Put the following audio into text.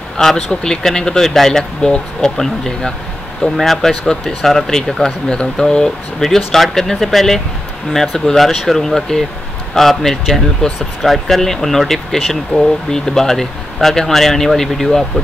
आप इसको क्लिक करेंगे तो ये dialogue box open हो जाएगा। तो मैं आपका इसको सारा तरीका कार समझाता हूँ। तो वीडियो स्टार्ट करने से पहले मैं आपसे गुजारिश करूँगा कि आप मेरे चैनल को सब्सक्राइब कर लें और नोटिफिकेशन को भी दबा दें ताकि हमारे आने वाली वीडियो आपको।